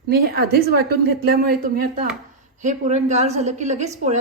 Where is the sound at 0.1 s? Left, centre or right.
Right.